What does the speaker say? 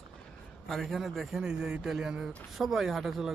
আর এখানে দেখেন এই যে ইটালিয়ানের সবাই হাঁটাচলা।